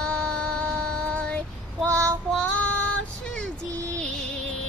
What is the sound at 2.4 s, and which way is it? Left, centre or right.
Child singing, centre.